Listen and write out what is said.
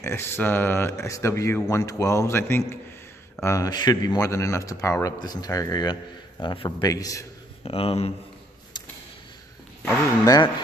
SW112s, I think, should be more than enough to power up this entire area for bass. Other than that,